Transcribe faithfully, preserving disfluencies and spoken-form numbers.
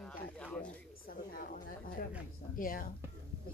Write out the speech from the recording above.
Somehow, and I, I, That makes sense. Yeah.